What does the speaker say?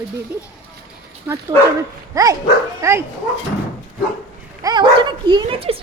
Baby আমার তোতা। এই এই এই, আমার জন্য কি এনেছিস?